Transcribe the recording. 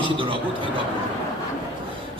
시더라고 대답을.